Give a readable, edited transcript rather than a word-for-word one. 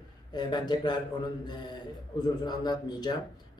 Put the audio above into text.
Ben tekrar onun uzun uzun anlatmayacağım.